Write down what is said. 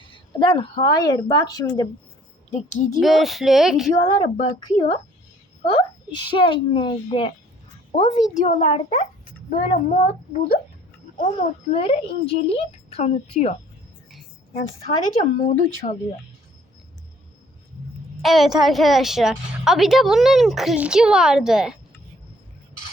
Ben hayır, bak şimdi gidiyor. Gözlük. Videolara bakıyor. O şey neydi? O videolarda böyle mod bulup o modları inceleyip tanıtıyor. Yani sadece modu çalıyor. Evet arkadaşlar. Abi de bunların kılıcı vardı.